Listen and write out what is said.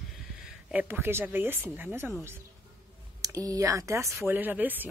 É porque já veio assim, tá, meus amores? E até as folhas já veio assim.